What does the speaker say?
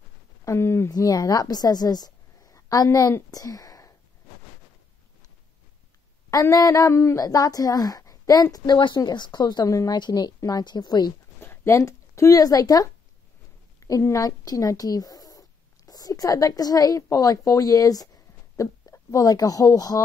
And yeah, that possesses. And then the restaurant gets closed down in 1993. Then 2 years later, in 1996, I'd like to say, for like 4 years, for like a whole half.